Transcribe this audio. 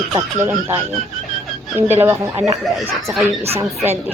Tatlo lang tayo. Yung dalawa kong anak, guys, at saka yung isang friend.